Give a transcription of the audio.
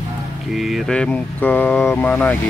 Kirim ke mana iki?